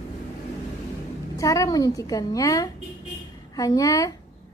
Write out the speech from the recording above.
Cara menyuntikkannya hanya